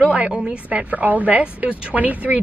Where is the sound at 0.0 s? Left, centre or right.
Right.